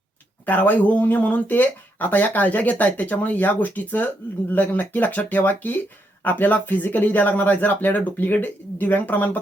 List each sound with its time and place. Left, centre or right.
0.4 s speech: left